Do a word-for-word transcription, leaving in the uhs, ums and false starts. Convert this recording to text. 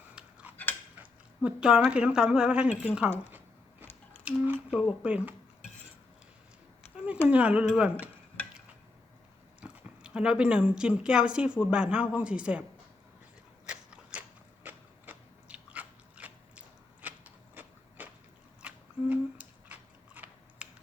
หมดจอมากินน้ำกันเพื่อว่าท่านอยากกินข้าว อืมตัวอกเป็น ไม่มีเนื้อล้วนๆ อันเราเป็นหนึ่งจิ้มแก้วซีฟู้ดบ้านเฮาของสีแสบ อืม